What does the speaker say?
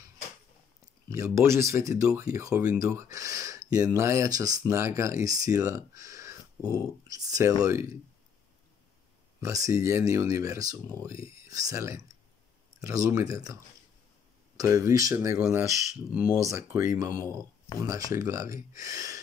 Jer Božji Sveti Duh, Jehovin Duh, je najjača snaga i sila u celoj vaseljeni univerzumu i vseleni. Razumite to? To je više nego naš mozak koji imamo u našoj glavi.